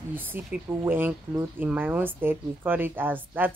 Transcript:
You see people wearing clothes. In my own state, we call it as that.